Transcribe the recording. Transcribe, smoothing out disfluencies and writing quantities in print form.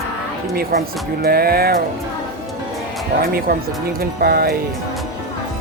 ที่มีความสุขอยู่แล้ว ขอให้มีความสุขยิ่งขึ้นไป